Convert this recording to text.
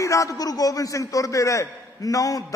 رات گرو گوبند سنگھ تردے رہے۔ 9۔